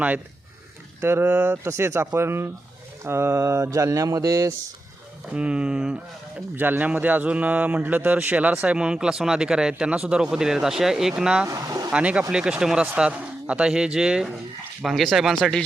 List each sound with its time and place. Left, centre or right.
1.0 s speech: right
1.3 s speech: right
1.6 s speech: right
5.3 s speech: centre
6.6 s speech: right; by 11.4 s centre
11.4 s speech: right
11.9 s speech: centre
13.0 s speech: centre
15.4 s speech: centre